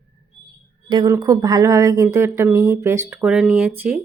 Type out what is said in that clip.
দেখুন খুব ভালোভাবে কিন্তু একটা মিহি পেস্ট করে নিয়েছি।